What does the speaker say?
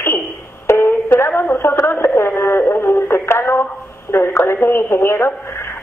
Sí, esperamos nosotros, el decano del Colegio de Ingenieros,